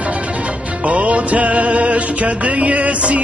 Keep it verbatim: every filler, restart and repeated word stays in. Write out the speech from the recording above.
آتش کده.